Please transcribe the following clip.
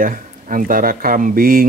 Ya, antara kambing.